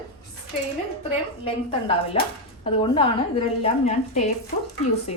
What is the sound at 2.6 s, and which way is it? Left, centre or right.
A woman's voice, centre.